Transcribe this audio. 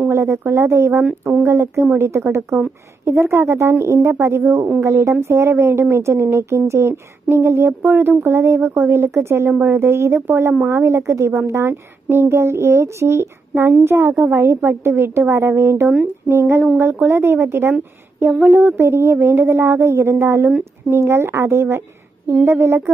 உங்களது குலதெய்வம் உங்களுக்கு முடித்து கொடுக்கும். இதற்காக தான் இந்த பதிவு உங்களிடம் சேர வேண்டும் என்று நினைக்கின்றேன். நீங்கள் எப்பொழுதும் குலதெய்வ கோவிலுக்கு செல்லும் பொழுது இது போல மாவிளக்கு தீபம்தான் நீங்கள் ஏற்றி நன்றாக வழிபட்டு விட்டு வர வேண்டும். நீங்கள் உங்கள் குலதெய்வத்திடம் எவ்வளவு பெரிய வேண்டுதலாக இருந்தாலும் நீங்கள் அதை இந்த விளக்கு